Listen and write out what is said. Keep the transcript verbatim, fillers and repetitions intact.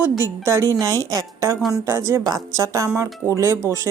দিকদারি নাই। একটা ঘন্টা যে বাচ্চাটা আমার কোলে বসে।